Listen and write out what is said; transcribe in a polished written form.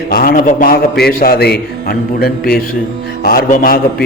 ஆணவமாக பேசாதே, அன்புடன் பேசு. ஆர்வமாக.